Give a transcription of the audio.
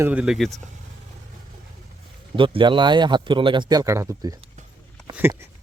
लगेच धुतल्याला नाही, हात फिरवला का तेल काढ हात होते.